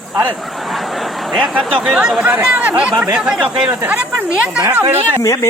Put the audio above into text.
અરે, મેં ખર્ચો કર્યો તો વધારે. અરે, મેં ખર્ચો કર્યો છે. અરે પણ મેં કર્યો, મેં કર્યો છે. મેં.